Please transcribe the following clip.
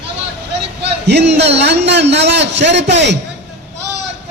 இந்த லண்டன் நவாஸ் ஷெரீப்பை.